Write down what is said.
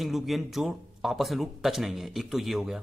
Loop gain जो आपस में लूप टच नहीं है, एक तो ये हो गया।